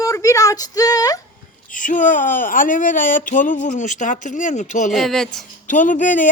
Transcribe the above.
Bir açtı. Şu aloe vera'ya tolu vurmuştu, hatırlıyor musun tolu? Evet. Tolu böyle.